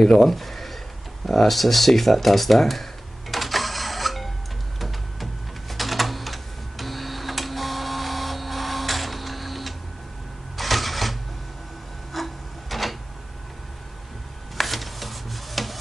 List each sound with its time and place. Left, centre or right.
0.0 s speech: centre
1.2 s a sound: centre
4.7 s typewriter: centre
10.6 s mechanisms: centre
12.1 s printer: centre
14.6 s a sound: centre